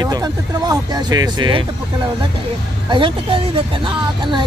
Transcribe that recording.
Bastante trabajo que ha hecho el presidente, porque la verdad que hay gente que dice que no, que no sé.